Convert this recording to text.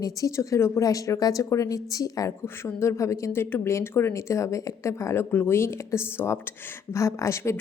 নিচ্ছি, চোখের ওপরে আইশ্যাডোর কাজও করে নিচ্ছি। আর খুব সুন্দরভাবে কিন্তু একটু ব্লেন্ড করে নিতে হবে, একটা ভালো গ্লোয়িং, একটা সফট ভাব আসবে।